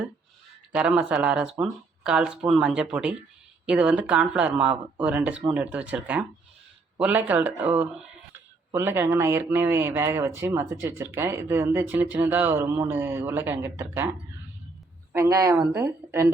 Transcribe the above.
கரம் மசாலா அரை spoon, 1/4 spoon மஞ்சள் பொடி. இது வந்து கார்ன்ஃப்ளவர் மாவு ஒரு 2 ஸ்பூன் எடுத்து வச்சுருக்கேன். உருளைக்கிழங்கு நான் ஏற்கனவே வேக வச்சு மசிச்சு வச்சுருக்கேன். இது வந்து சின்ன சின்னதாக ஒரு 3 உருளைக்கிழங்கு எடுத்திருக்கேன். வெங்காயம் வந்து 2.